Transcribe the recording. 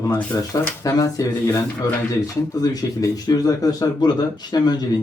Arkadaşlar, temel seviyede gelen öğrenciler için hızlı bir şekilde işliyoruz arkadaşlar. Burada işlem önceliğini